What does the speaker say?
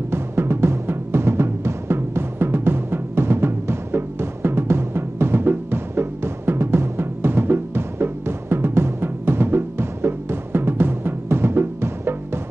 (no speech)